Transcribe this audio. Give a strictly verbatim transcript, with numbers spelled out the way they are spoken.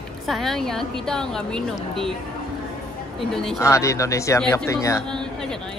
Sayangnya kita nggak minum di Indonesia. Ah, di Indonesia milk ya, cuma tea-nya. Makan aja kan.